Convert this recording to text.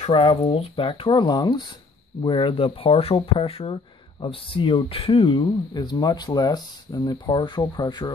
Travels back to our lungs, where the partial pressure of CO2 is much less than the partial pressure